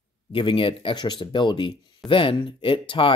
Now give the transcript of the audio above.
giving it extra stability. Then it ties.